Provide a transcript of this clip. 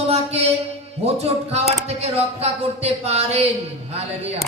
তোমাকে হোঁচট খাওয়ার থেকে রক্ষা করতে পারেন। হালেলুয়া।